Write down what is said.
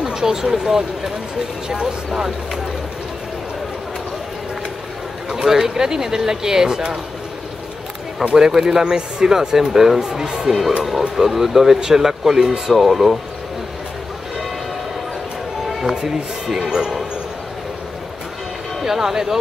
C'ho solo foto che non si ci può stare. Dico, dei gradini della chiesa. Ma pure quelli là messi là sempre non si distinguono molto. Dove c'è l'acqua in solo non si distingue molto. Io là vedo.